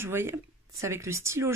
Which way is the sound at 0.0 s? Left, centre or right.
Centre.